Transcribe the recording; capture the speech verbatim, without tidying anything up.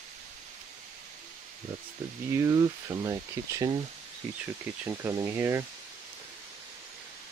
That's the view from my kitchen, future kitchen coming here.